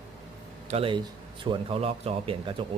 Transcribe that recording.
ก็เลยชวนเขาลอกจอเปลี่ยนกระจก